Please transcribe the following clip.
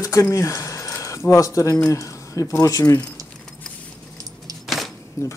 Пластырями и прочими.